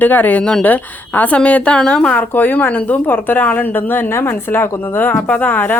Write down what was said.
കരയുന്നുണ്ട്. ആ സമയത്താണ് മാർക്കോയും അനന്തും പുറത്തൊരാളുണ്ടെന്ന് തന്നെ മനസ്സിലാക്കുന്നത്. അപ്പോൾ അതാരാ?